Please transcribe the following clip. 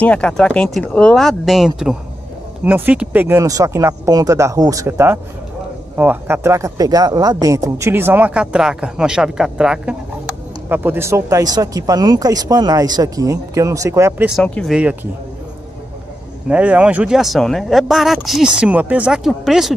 A catraca entre lá dentro. Não fique pegando só aqui na ponta da rosca, tá? Ó, catraca pegar lá dentro. Utilizar uma catraca, uma chave catraca, para poder soltar isso aqui, para nunca espanar isso aqui, hein? Porque eu não sei qual é a pressão que veio aqui. Né? É uma judiação, né? É baratíssimo, apesar que o preço